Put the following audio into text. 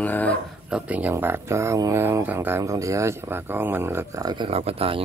Đốt tiền vàng bạc cho ông thần tài ông thổ địa bà con mình là ở cái lộc cái tài.